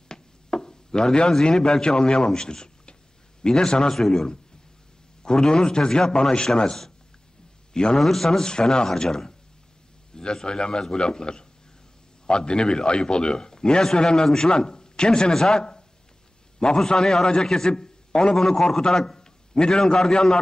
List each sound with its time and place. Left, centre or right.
0.1 s a man's voice: centre
3.9 s a man's voice: centre
8.0 s a man's voice: centre